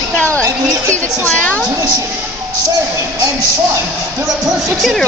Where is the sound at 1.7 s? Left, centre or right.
Right.